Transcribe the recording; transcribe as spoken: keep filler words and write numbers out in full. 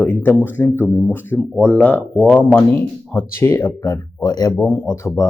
ইনতা মুসলিম, তুমি মুসলিম। ওয়াল্লা, ওয়া মানি হচ্ছে আপনার এবং অথবা।